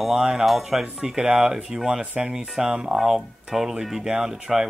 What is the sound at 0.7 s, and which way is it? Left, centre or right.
Speech, centre.